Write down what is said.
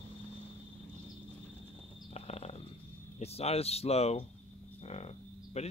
It's not as slow, but it